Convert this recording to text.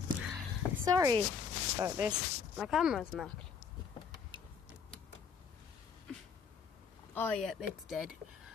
Sorry about this, my camera's knocked. Oh yeah, it's dead.